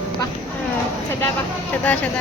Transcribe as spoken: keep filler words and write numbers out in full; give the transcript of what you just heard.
ปะ เออ ใช้ได้ปะ ใช้ได้ใช้ได้